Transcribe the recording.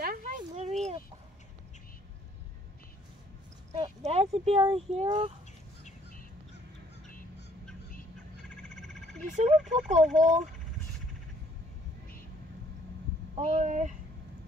That like literally that's to be on here. Did someone poke a hole? Or.